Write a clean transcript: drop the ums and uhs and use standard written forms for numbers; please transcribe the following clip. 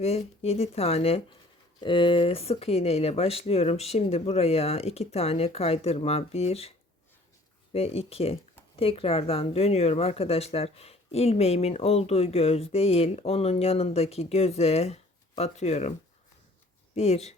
Ve 7 tane sık iğne ile başlıyorum. Şimdi buraya 2 tane kaydırma, 1 ve 2. Tekrardan dönüyorum arkadaşlar. İlmeğimin olduğu göz değil, onun yanındaki göze batıyorum. 1.